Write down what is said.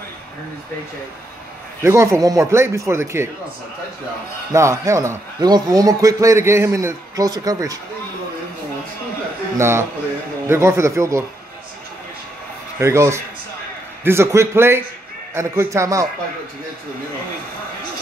Earned his paycheck. They're going for one more play before the kick. They're going for a touchdown. Nah, hell no. They're going for one more quick play to get him in the closer coverage. Nah. They're going for the field goal. Here he goes. This is a quick play and a quick timeout. To get to the middle.